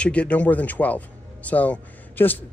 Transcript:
Should get no more than 12. So just